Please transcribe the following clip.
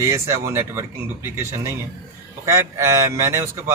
Base है वो networking duplication नहीं है। तो खैर मैंने उसके बाद।